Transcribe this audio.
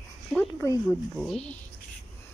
Good boy, good boy.